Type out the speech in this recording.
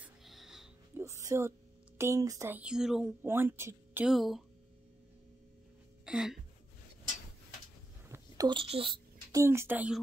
You feel things that you don't want to do, and those are just things that you